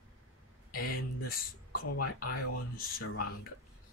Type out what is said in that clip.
And the chloride ion surrounded.